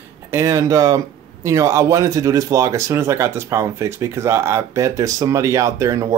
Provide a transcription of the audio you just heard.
And, you know, I wanted to do this vlog as soon as I got this problem fixed because I bet there's somebody out there in the world.